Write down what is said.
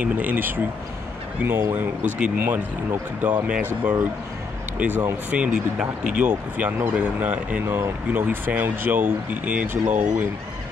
In the industry, you know, and was getting money. You know, Kedar Massenburg is family to Dr. York, if y'all know that or not. And you know, he found Joe D'Angelo and